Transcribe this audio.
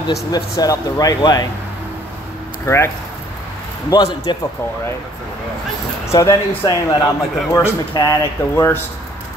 This lift set up the right way, correct? It wasn't difficult, right? So then he was saying that I'm like the worst mechanic, the worst.